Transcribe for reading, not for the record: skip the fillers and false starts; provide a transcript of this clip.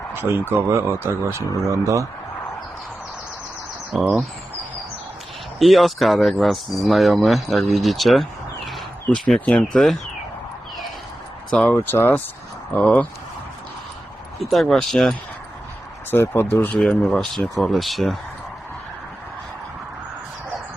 Choinkowe, o tak właśnie wygląda. O. I Oskarek was znajomy, jak widzicie. Uśmiechnięty. Cały czas. O. I tak właśnie sobie podróżujemy właśnie po lesie.